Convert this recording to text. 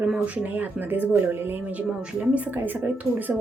मावशीनाही आतमध्येच बोलवलेले आहे. म्हणजे मावशीला मी सकाळी सकाळी थोडंसं.